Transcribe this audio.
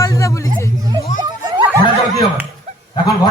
বলেছে। ঘোড়া জল কি হবে এখন?